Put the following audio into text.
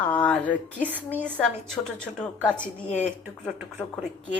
আর কিশমিশ আমি ছোট ছোট কাঁচি দিয়ে টুকরো টুকরো করে কেটে।